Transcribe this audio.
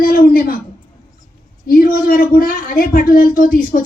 ఉండే మాకు ఈ రోజు వరకు కూడా అదే పట్టుదలతో తీసుకొచ్చి.